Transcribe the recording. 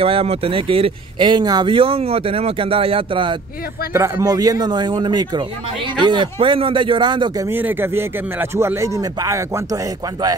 Vayamos a tener que ir en avión o tenemos que andar allá moviéndonos en un micro. Y después no ande llorando que mire, que fíjese que me la Sugar Lady me paga, ¿cuánto es? ¿Cuánto es?